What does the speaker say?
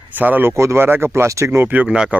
સારા લોકો દ્વારા કે પ્લાસ્ટિકનો ઉપયોગ ના કરો.